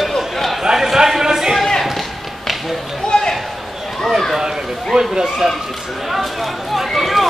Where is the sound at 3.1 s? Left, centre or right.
Centre.